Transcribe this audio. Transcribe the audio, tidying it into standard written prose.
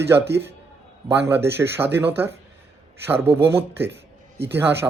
জাতির, বাংলাদেশের স্বাধীনতার সার্বভৌমত্বের ইতিহাস।